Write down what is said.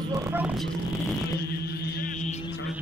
Reproaches.